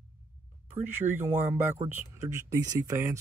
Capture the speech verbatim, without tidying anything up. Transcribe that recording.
Pretty sure you can wire them backwards. They're just D C fans.